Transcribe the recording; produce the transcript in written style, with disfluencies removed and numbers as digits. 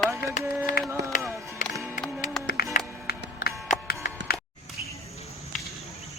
गेला.